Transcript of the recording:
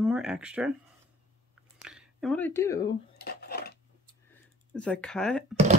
More extra. And what I do is I cut.